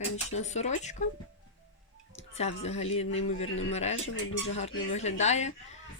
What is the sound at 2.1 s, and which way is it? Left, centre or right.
Speech, centre.